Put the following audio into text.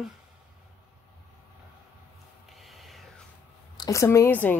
It's amazing.